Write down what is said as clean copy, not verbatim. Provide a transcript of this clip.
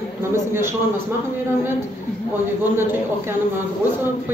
Und da müssen wir schauen, was machen wir damit. Und wir würden natürlich auch gerne mal größere Projekte.